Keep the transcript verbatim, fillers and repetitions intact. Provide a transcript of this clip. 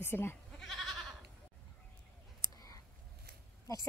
না।